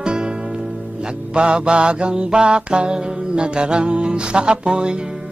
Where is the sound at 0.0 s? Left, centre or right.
Right.